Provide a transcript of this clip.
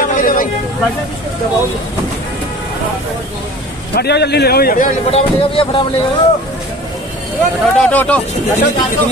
हट जाओ, जल्दी ले आओ भैया, फटाफट ले जाओ भैया, फटाफट ले जाओ। Auto auto auto.